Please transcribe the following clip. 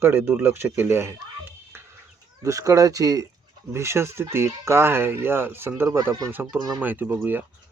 दुर्लक्ष केले आहे. दुष्काळाची भीषण स्थिती का आहे या संदर्भात आपण संपूर्ण माहिती बघूया.